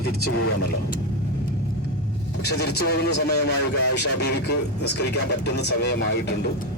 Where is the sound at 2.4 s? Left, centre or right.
Left.